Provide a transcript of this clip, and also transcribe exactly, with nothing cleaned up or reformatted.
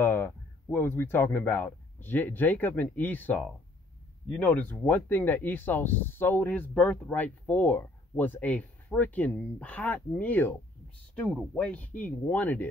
Uh, what was we talking about? J- Jacob and Esau. You notice one thing that Esau sold his birthright for was a freaking hot meal stewed the way he wanted it.